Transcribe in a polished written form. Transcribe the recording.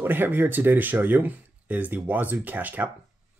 What I have here today to show you is the Wazoo Cash Cap.